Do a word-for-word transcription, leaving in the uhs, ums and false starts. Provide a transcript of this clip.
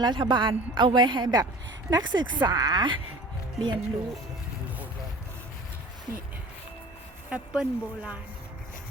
รัฐบาลเอาไว้ให้แบบนักศึกษา เรียนรู้ นี่ แอปเปิลโบราณ